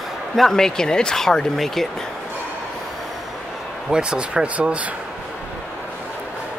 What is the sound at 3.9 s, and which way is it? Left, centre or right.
Speech, centre.